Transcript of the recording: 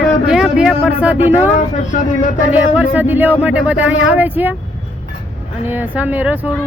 Camp છે પ્રસાદીનો અને પ્રસાદી લેવા માટે બધા અહીંયા આવે છે. અને સામે રસોડું.